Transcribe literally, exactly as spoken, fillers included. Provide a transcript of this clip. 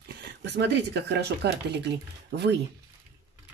Посмотрите, как хорошо карты легли. Вы.